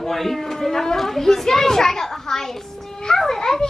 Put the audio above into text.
He's gonna try out the highest. How over